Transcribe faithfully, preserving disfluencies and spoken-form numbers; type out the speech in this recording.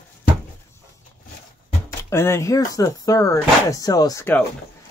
And then here's the third oscilloscope.